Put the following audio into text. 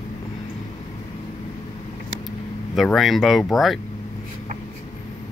The Rainbow Bright.